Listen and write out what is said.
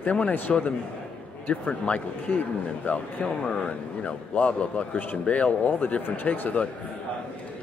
Then when I saw them different Michael Keaton and Val Kilmer and, you know, blah, blah, blah, Christian Bale, all the different takes, I thought,